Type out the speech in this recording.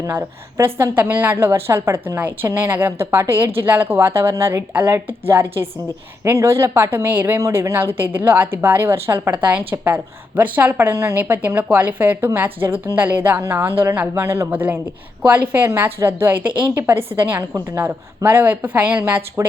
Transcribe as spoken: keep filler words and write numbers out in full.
ప్రస్తుతం తమిళనాడులో వర్షాలు పడుతున్నాయి. చెన్నై నగరంతో పాటు ఏడు జిల్లాలకు వాతావరణ రెడ్ అలర్ట్ జారీ చేసింది. రెండు రోజుల పాటు మే ఇరవై మూడు, ఇరవై నాలుగు తేదీల్లో అతి భారీ వర్షాలు పడతాయని చెప్పారు. వర్షాలు పడనున్న నేపథ్యంలో qualifier two match జరుగుతుందా లేదా అన్న ఆందోళన అభిమానుల్లో మొదలైంది. క్వాలిఫైయర్ మ్యాచ్ రద్దు అయితే ఏంటి పరిస్థితి అని అనుకుంటున్నారు. మరోవైపు ఫైనల్ మ్యాచ్ కూడా.